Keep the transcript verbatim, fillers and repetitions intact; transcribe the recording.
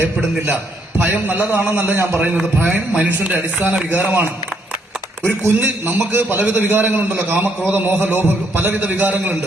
ഭയപ്പെടുന്നില്ല. ഭയം നല്ലതാണെന്നല്ല ഞാൻ പറയുന്നത്. ഭയം മനുഷ്യന്റെ അടിസ്ഥാന വികാരമാണ്. ഒരു കുഞ്ഞ്, നമുക്ക് പലവിധ വികാരങ്ങളുണ്ടല്ലോ, കാമക്രോധ മോഹ ലോഭ, പലവിധ വികാരങ്ങളുണ്ട്.